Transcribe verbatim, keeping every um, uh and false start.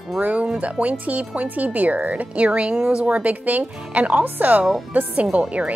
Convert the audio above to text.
Groomed, pointy, pointy beard. Earrings were a big thing, and also the single earring.